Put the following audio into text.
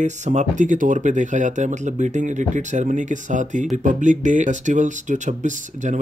समाप्ति के तौर पे देखा जाता है। मतलब beating retreat ceremony के साथ ही Republic day festivals जो 26 जनवरी।